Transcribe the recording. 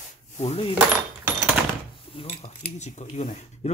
원래 이거가 이게 지거 이거네.